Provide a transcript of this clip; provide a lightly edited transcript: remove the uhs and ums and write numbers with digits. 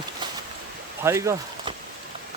바위가.